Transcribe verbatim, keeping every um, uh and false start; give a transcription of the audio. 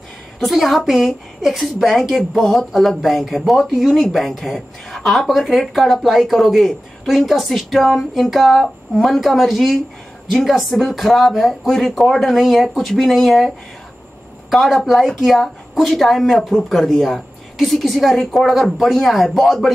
दोस्तों यहाँ पे एक्सिस बैंक एक बहुत अलग बैंक है, बहुत यूनिक बैंक है। आप अगर credit card apply करोगे तो इनका सिस्टम, इनका मन का मर्जी, जिनका सिबिल खराब है, कोई रिकॉर्ड नहीं है, कुछ भी नहीं है, कार्ड अप्लाई किया, कुछ ही टाइम में अप्रूव कर दिया। किसी किसी का रिकॉर्ड अगर बढ़िया है, बहुत बढ़िया।